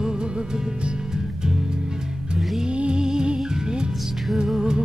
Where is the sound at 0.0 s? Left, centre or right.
Right.